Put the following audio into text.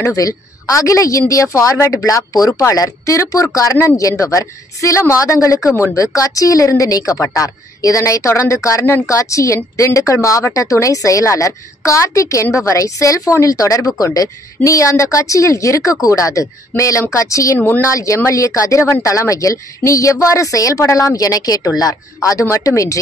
மனுவில் அகில இந்திய ஃபார்வர்ட் பிளாக் பொறுப்பாளர் திருப்பூர் கர்ணன் என்பவர் சில மாதங்களுக்கு முன்பு கட்சியிலிருந்து நீக்கப்பட்டார். இதனைத் தொடர்ந்து கர்ணன் கட்சியின் திண்டுக்கல் மாவட்ட துணை செயலாளர் கார்த்திக் என்பவரை செல்போனில் தொடர்பு கொண்டு நீ அந்த கட்சியில் இருக்கக்கூடாது, மேலும் கட்சியின் முன்னாள் எம்எல்ஏ கதிரவன் தலைமையில் நீ எவ்வாறு செயல்படலாம் என கேட்டுள்ளார். அது மட்டுமின்றி.